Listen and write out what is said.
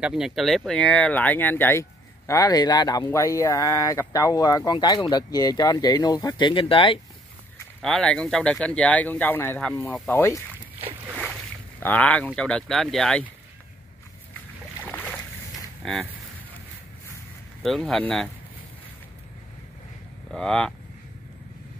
Cập nhật clip lại nha anh chị. Đó thì La Đồng quay cặp trâu con cái con đực về cho anh chị nuôi phát triển kinh tế. Đó là con trâu đực anh chị ơi, con trâu này tầm 1 tuổi. Đó, con trâu đực đó anh chị ơi. Tướng hình nè. Đó.